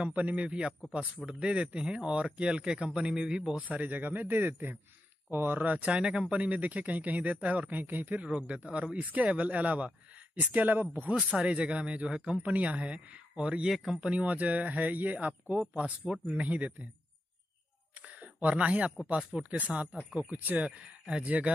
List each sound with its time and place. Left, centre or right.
0.0 s speech: right
3.6 s speech: right
5.6 s speech: right
5.9 s speech: centre
7.8 s speech: right
11.1 s speech: right
13.7 s speech: centre
14.0 s speech: right
18.0 s a sound: right
19.3 s speech: centre
19.7 s speech: right
20.2 s speech: right